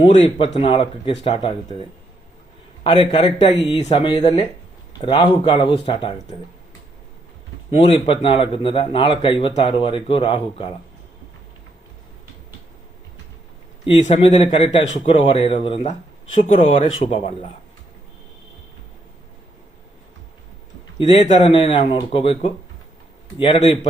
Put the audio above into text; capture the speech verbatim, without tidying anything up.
ಮೂರು ಇಪ್ಪತ್ತ್ನಾಲ್ಕಕ್ಕೆ ಸ್ಟಾರ್ಟ್ ಆಗುತ್ತದೆ. ಆದರೆ ಕರೆಕ್ಟಾಗಿ ಈ ಸಮಯದಲ್ಲೇ ರಾಹುಕಾಲವು ಸ್ಟಾರ್ಟ್ ಆಗುತ್ತದೆ. ಮೂರು ಇಪ್ಪತ್ತ್ನಾಲ್ಕರಿಂದ ನಾಲ್ಕು ಐವತ್ತಾರವರೆಗೂ ರಾಹುಕಾಲ. ಈ ಸಮಯದಲ್ಲಿ ಕರೆಕ್ಟಾಗಿ ಶುಕ್ರವಾರ ಇರೋದ್ರಿಂದ ಶುಕ್ರವಾರ ಶುಭವಲ್ಲ. ಇದೇ ಥರನೇ ನಾವು ನೋಡ್ಕೋಬೇಕು. ಎರಡು ಇಪ್ಪತ್ತು.